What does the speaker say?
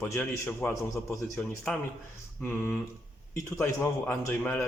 Podzieli się władzą z opozycjonistami. I tutaj znowu Andrzej Meller.